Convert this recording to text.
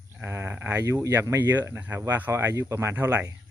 อายุยังไม่เยอะนะครับ ว่าเขาอายุประมาณเท่าไหร่